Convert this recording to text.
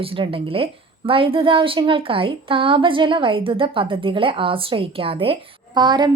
വെച്ചിട്ടുണ്ടെങ്കിൽ വൈദ്യുതാവശ്യങ്ങൾക്കായി താപജല വൈദ്യുത പദ്ധതികളെ ആശ്രയിക്കാതെ.